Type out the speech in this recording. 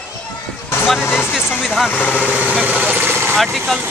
हमारे देश के संविधान में आर्टिकल।